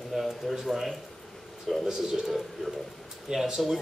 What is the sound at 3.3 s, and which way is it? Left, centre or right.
Speech, centre.